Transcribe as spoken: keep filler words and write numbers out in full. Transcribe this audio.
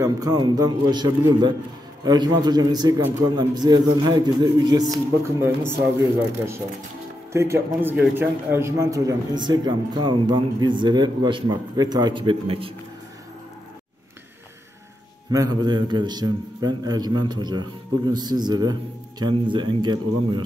Kanalından ulaşabilirler. Ercüment Hocam Instagram kanalından bize yazan herkese ücretsiz bakımlarını sağlıyoruz arkadaşlar. Tek yapmanız gereken Ercüment Hocam Instagram kanalından bizlere ulaşmak ve takip etmek. Merhaba değerli kardeşlerim, ben Ercüment Hoca. Bugün sizlere kendinize engel olamıyorsanız